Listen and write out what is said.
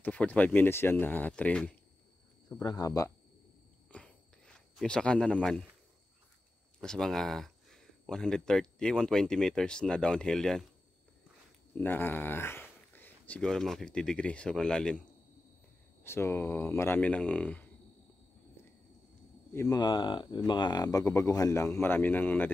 To 45 minutes yan na trail. Sobrang haba. Yung sa kanan naman, nasa mga 130, 120 meters na downhill yan. Na siguro mga 50 degree, sobrang lalim. So marami ng yung mga bago-baguhan lang, marami nang.